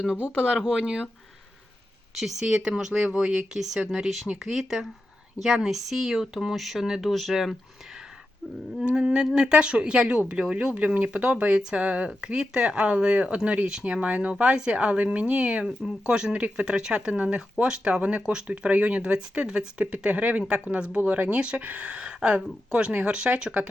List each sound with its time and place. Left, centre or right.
0.8 s speech: centre
2.4 s speech: centre
8.8 s speech: right
10.8 s speech: right
13.9 s speech: right